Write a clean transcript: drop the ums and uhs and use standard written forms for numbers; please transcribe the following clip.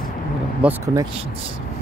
Bus connections.